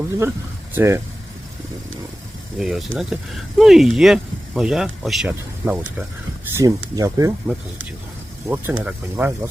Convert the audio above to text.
Володимир, це ви його знаєте. Ну і є моя Ощад на Оскара. Всім дякую, ми полетіли. Хлопцям, я так розумію, вас.